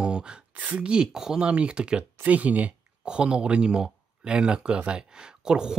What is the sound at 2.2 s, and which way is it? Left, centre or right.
Speech, right.